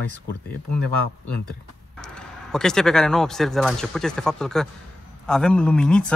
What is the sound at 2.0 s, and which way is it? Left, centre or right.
A man's voice, centre.